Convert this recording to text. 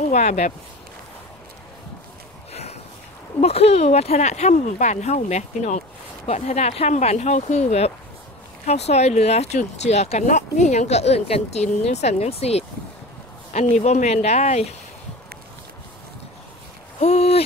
ว่าแบบ บ่คือวัฒนธรรมบ้านเฮาแหมพี่น้อง วัฒนธรรมบ้านเฮาคือแบบ เฮาซอยเหลือจุนเจือกันเนาะ มีหยังก็เอิ้นกันกินจั่งซั้นจั่งซี้ อันนี้บ่แม่นได้ โอ้ย